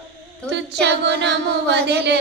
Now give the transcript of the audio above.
తుచ్చగుణము వదిలి.